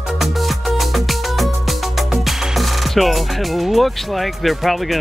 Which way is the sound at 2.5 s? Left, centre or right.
Centre.